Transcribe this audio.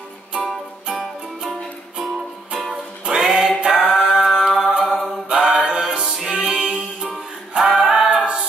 Way down by the sea, how